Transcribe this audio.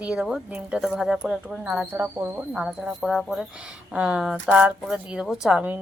দিয়ে দেবো। ডিমটা তো ভাজার পরে একটুখানি নাড়াচাড়া করবো। নাড়াচাড়া করার পরে তারপরে দিয়ে দেবো চাউমিন।